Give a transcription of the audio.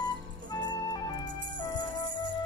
(no speech)